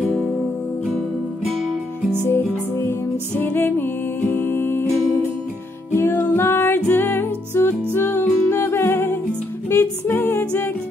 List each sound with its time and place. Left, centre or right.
2.2 s music: left